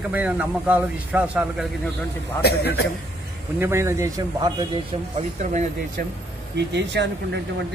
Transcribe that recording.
నమ్మకాలు విశ్వాసాలు కలిగినటువంటి భారతదేశం పుణ్యమైన దేశం, భారతదేశం పవిత్రమైన దేశం. ఈ దేశానికి ఉన్నటువంటి